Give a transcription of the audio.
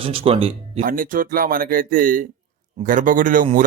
దర్శించుకోండి. అన్ని చోట్ల మనకైతే గర్భగుడిలో.